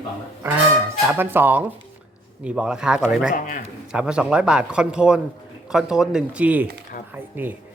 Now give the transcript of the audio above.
3,200นี่บอกราคาก่อนเลยไหม สองอ่ะ 3,200 บาท control 1G ครับ นี่